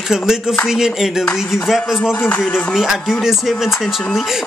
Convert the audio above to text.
Calligraphy in Italy, you rappers won't get rid of me. I do this here intentionally.